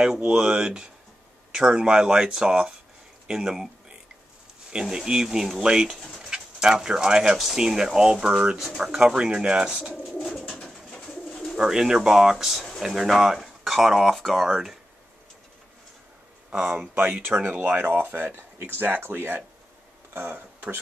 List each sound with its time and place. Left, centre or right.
0.0 s speech: centre
4.9 s speech: centre
6.1 s bird: centre
7.3 s speech: centre
10.6 s bird: centre
11.5 s speech: centre
16.4 s speech: right
16.9 s speech: right